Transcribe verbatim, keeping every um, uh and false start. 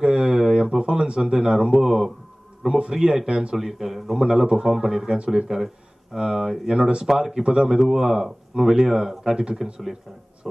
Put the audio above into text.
என் performance வந்து நான் ரொம்ப ரொம்ப ஃப்ரீ ஆயிட்டேன்னு சொல்லியிருக்காரு. ரொம்ப நல்லா பெர்ஃபார்ம் பண்ணியிருக்கேன்னு சொல்லியிருக்காரு. ஆஹ் என்னோட ஸ்பார்க் இப்போ தான் மெதுவாக இன்னும் வெளியே காட்டிட்டு இருக்கேன்னு சொல்லியிருக்காரு. ஸோ.